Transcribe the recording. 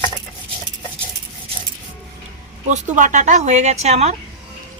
পোস্ত বাটাটা হয়ে গেছে আমার।